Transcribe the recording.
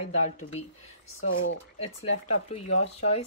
Dal to be. So it's left up to your choice.